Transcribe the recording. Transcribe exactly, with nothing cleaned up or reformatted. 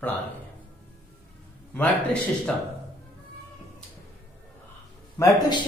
प्रणाली। Matrix system, matrix.